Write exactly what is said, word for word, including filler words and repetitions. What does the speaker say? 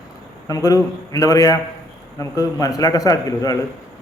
നമുക്കൊരു എന്താ പറയുക, നമുക്ക് മനസ്സിലാക്കാൻ സാധിക്കില്ല ഒരാൾ.